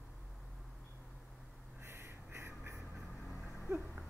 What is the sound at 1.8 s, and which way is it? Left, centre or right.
Duck, right.